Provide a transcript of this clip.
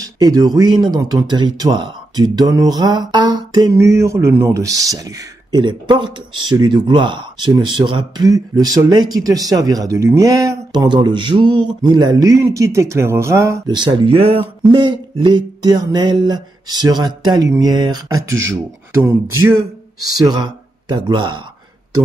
et de ruine dans ton territoire. Tu donneras à tes murs le nom de salut et les portes celui de gloire. Ce ne sera plus le soleil qui te servira de lumière pendant le jour, ni la lune qui t'éclairera de sa lueur, mais l'Éternel sera ta lumière à toujours. Ton Dieu sera ta gloire.